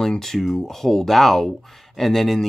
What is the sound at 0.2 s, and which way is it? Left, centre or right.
Speech, centre.